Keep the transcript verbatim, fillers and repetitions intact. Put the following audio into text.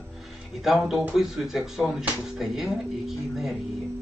І там от описується, як сонечко встає, які енергії.